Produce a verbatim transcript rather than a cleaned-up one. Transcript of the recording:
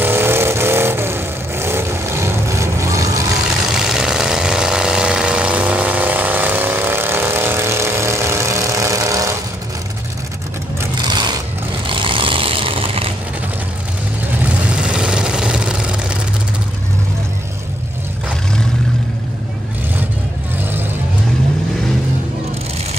(no speech)